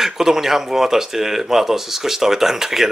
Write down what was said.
子供に半分渡して、まあ、あと少し食べたんだけ。